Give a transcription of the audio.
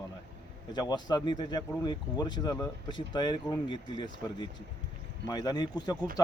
आहे. त्याच्या वस्तादनी त्याच्याकडून एक वर्ष झालं तशी तयारी करून घेतलेली आहे स्पर्धेची. मैदान ही कुस्त्या खूप.